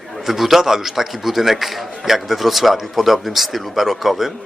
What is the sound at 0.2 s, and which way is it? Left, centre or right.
A man's voice, centre.